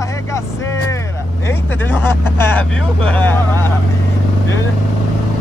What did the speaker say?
Regaceira. Eita, deu uma... Viu?